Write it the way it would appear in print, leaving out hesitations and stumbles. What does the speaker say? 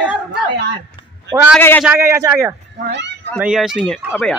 और आ गया यश, आ गया यश, आ गया। नहीं यश नहीं है, अबे यार।